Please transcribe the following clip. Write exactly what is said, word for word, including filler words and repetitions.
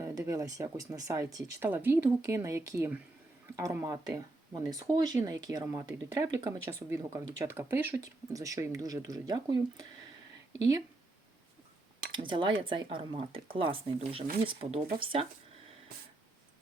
Дивилась якось на сайті, читала відгуки, на які аромати вони схожі, на які аромати йдуть репліками. Часом в відгуках дівчатка пишуть, за що їм дуже-дуже дякую. І взяла я цей ароматик. Класний дуже, мені сподобався.